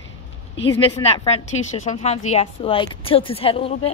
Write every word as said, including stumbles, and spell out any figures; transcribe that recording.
He's missing that front tooth, so sometimes he has to like tilt his head a little bit.